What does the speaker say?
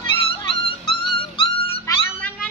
ปันเอามัน